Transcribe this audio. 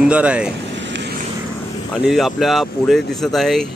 सुंदर आहे आणि आपल्या पुढे दिसत आहे.